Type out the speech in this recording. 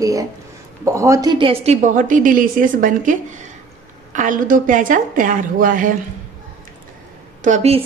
है। बहुत ही टेस्टी, बहुत ही डिलीशियस बनके आलू दो प्याजा तैयार हुआ है। तो अभी।